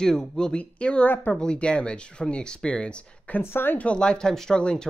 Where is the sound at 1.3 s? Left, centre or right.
Centre.